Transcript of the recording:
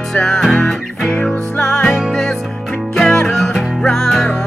Time feels like this could get a right.